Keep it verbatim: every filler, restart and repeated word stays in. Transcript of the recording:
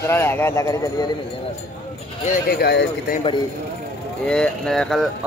रह गया, अल्लाह करे जल्दी जल्दी मिल जाए बस। ये देखिए गाइस कितनी बड़ी, ये मेरा ख्याल।